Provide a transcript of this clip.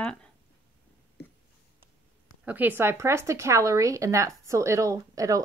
Okay, so I pressed a calorie, and that's so it'll